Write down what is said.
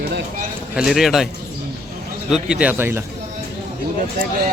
खाली रेड आहे. दूध किती आहे आता हिला? दूध आता एक.